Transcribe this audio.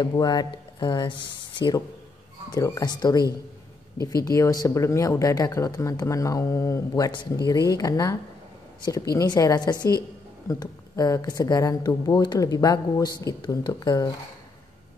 Buat sirup jeruk kasturi. Di video sebelumnya udah ada kalau teman-teman mau buat sendiri, karena sirup ini saya rasa sih untuk kesegaran tubuh itu lebih bagus gitu, untuk ke.